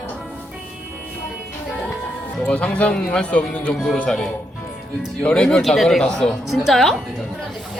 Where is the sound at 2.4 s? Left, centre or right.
Centre.